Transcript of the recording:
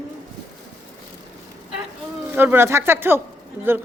করবো না, থাক থাক থাক। জোর।